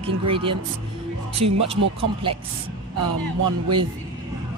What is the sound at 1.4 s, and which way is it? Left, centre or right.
Speech, right.